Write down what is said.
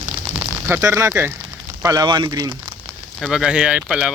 खतरनाक आहे Palawan green. हे बघा, हे आहे पलावान.